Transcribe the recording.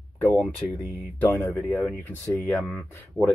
Go on to the dyno video and you can see what it